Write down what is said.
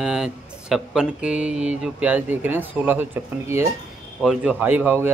56 की ये जो प्याज देख रहे हैं 1656 की है और जो हाई भाव गया।